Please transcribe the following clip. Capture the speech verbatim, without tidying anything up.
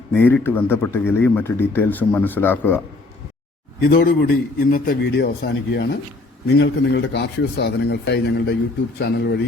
നേരിട്ട് ബന്ധപ്പെട്ട് വിലയും മറ്റു ഡീറ്റെയിൽസും മനസ്സിലാക്കുക. ഇതോടുകൂടി ഇന്നത്തെ വീഡിയോ അവസാനിക്കുകയാണ്. നിങ്ങൾക്ക് നിങ്ങളുടെ കാർഷിക സാധനങ്ങൾക്കായി ഞങ്ങളുടെ യൂട്യൂബ് ചാനൽ വഴി.